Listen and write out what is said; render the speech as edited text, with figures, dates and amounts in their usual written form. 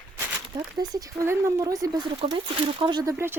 Так, 10 хвилин на морозі без рукавиці, і рука вже добряче.